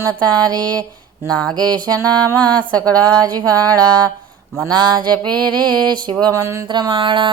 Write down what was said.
तारे. नागेश नामा सकळा जिव्हाळा, मना जपे रे शिवमंत्रमाळा.